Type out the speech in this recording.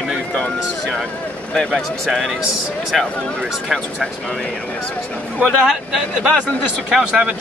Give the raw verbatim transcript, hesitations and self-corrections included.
Moved on. This is, you know, they're basically saying it's it's out of order, it's council tax money and all this sort of stuff. Well, the, the, the Basildon District Council have a